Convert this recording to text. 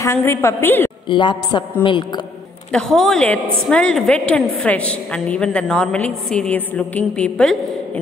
Hungry puppy laps up milk. The whole earth smelled wet and fresh, and even the normally serious looking people in